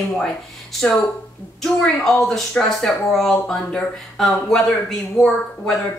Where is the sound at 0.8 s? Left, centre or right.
Centre.